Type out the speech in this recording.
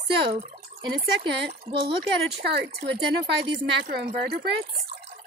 So, in a second, we'll look at a chart to identify these macroinvertebrates.